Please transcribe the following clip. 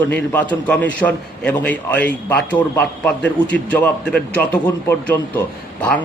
নির্বাচন কমিশন এবং এই বাটর বাটপারদের উচিত জবাব দেবেন যতক্ষণ পর্যন্ত।